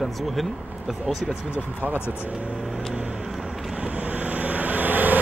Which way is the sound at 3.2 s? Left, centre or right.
Centre.